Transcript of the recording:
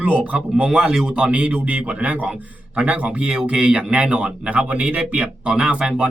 โรปครับผมมองว่าริวตอนนี้ดูดีกว่าทางด้านของ PAOK อย่างแน่นอนนะครับวันนี้ได้เปรียบต่อหน้าแฟนบอล